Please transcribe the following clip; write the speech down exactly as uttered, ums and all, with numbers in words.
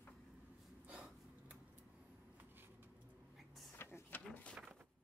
Right, okay.